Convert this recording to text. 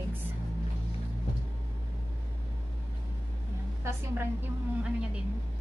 Legs. Ayan. Tapos yung brand, yung ano niya din.